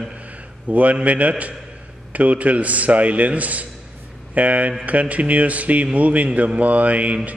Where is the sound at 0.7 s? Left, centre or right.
Right.